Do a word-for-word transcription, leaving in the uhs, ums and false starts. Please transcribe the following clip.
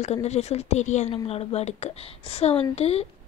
வந்து ரிசல்ட் தெரியாது நம்மளோட பேர்டுக்கு. ஸோ வந்து.